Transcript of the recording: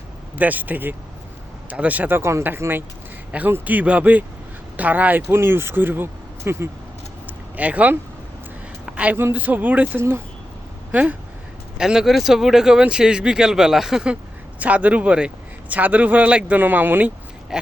দেশ থেকে, তাদের সাথে কন্ট্যাক্ট নাই। এখন কিভাবে তারা আইফোন ইউজ করব? এখন আইফোন দিয়ে ছবি উঠেছেন না, হ্যাঁ, এমন করে ছবি উঠে করবেন শেষ বিকেলবেলা ছাদের উপরে, ছাদের উপরে লাগতো না মামুনি।